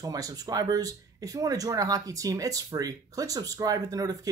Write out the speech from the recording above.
To all my subscribers, if you want to join our hockey team, it's free. Click subscribe with the notification.